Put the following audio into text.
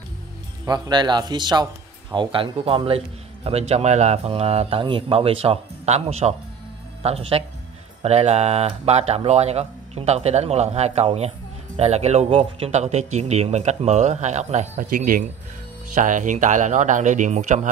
Vâng, đây là phía sau hậu cảnh của con âm ly. Ở bên trong đây là phần tản nhiệt bảo vệ sò, 8 con sò, 8 sò sắt. Và đây là ba trạm loa nha các. Chúng ta có thể đánh một lần hai cầu nha. Đây là cái logo, chúng ta có thể chuyển điện bằng cách mở hai ốc này và chuyển điện. Xài hiện tại là nó đang để điện 120.